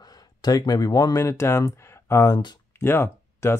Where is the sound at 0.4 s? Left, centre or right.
Left.